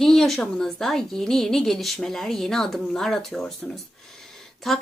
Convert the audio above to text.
Yaşamınızda yeni yeni gelişmeler, yeni adımlar atıyorsunuz.